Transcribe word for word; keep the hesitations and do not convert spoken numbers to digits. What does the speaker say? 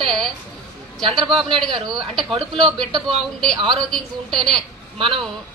చంద్రబాబు నాయుడు గారు అంటే కడుపులో బిడ్డ బాగుండి ఆరోగ్యంగా ఉంటేనే మనం.